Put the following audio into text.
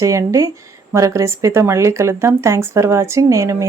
చేయండి. మరొక రెసిపీతో మళ్ళీ కలుద్దాం. Thanks for watching. నేను మీ